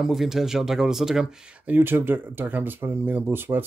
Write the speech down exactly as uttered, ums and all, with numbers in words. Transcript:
Movie and Tennis Channel dot com, and YouTube dot com. Just put in Mean Blue Sweats.